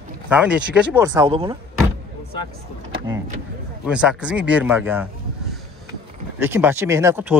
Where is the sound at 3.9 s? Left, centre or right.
Centre.